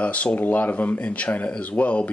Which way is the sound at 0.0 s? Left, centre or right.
Left.